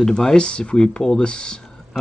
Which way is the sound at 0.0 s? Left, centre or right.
Centre.